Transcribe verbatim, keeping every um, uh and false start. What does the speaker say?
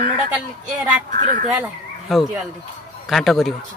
କାଲି ଏ ରାତିକି ରଖିଦେବା ହେଲା। ହଉ, ଘାଣ୍ଟ କରିବ।